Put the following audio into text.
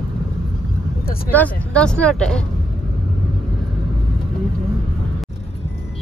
10 minute है।